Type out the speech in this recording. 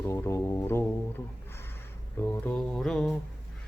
로로로로 로로로.